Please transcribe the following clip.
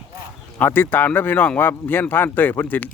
เอาติดตามนะพี่น้องว่าเฮียนพานเต้ยเพิ่นสิ